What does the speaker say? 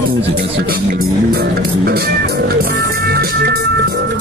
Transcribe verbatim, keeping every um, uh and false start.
Musica si.